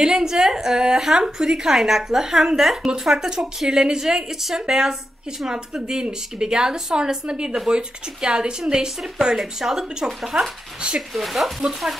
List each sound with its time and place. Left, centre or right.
0.0 s a woman's voice: centre